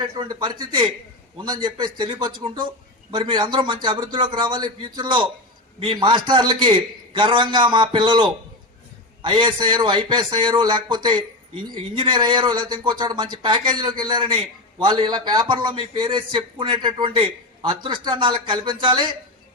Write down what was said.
పరిస్థితి ఉందని చెప్పేసి తెలియపరచుకుంటూ, మరి మీరు అందరూ మంచి అభివృద్ధిలోకి రావాలి. ఫ్యూచర్లో మీ మాస్టర్లకి గర్వంగా మా పిల్లలు ఐఏఎస్ అయ్యారు, ఐపీఎస్ అయ్యారు, లేకపోతే ఇంజనీర్ అయ్యారు, లేకపోతే ఇంకో చోట మంచి ప్యాకేజీలోకి వెళ్ళారని వాళ్ళు ఇలా పేపర్లో మీ పేరేసి చెప్పుకునేటటువంటి అదృష్టాన్ని వాళ్ళకి కల్పించాలి.